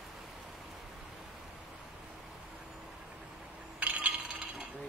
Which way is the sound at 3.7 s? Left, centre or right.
Right.